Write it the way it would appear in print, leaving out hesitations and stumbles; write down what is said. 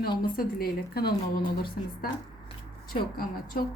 Olması dileğiyle kanalıma abone olursanız da çok ama çok.